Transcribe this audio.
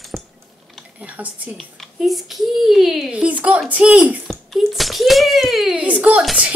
It has teeth. He's cute. He's got teeth. He's cute. He's got teeth.